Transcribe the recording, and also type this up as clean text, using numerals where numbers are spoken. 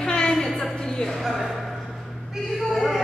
Time, it's up to you. Okay. We can go in.